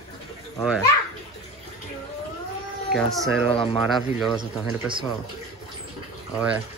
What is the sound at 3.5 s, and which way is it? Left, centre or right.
Speech, centre.